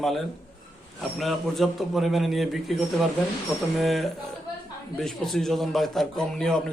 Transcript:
মালের আপনারা পর্যাপ্ত পরিমাণে নিয়ে বিক্রি করতে পারবেন। প্রথমে 20-25 ডজন বা তার কম নিয়েও আপনি।